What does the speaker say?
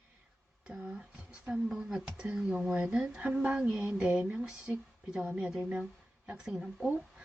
자, 13번 같은 경우에는 한 방에 4명씩 배정하면 8명 학생이 남고,